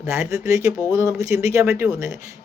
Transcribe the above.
ദാരിദ്ര്യത്തിലേക്ക് പോകുന്നത് നമുക്ക് ചിന്തിക്കാൻ പറ്റുമോ?